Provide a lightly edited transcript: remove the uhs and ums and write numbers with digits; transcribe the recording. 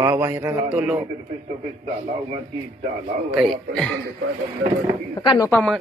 Kawawa hira nga tulo. Kay kakano pa mga